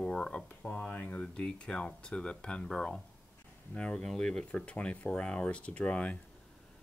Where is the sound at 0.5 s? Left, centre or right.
Left.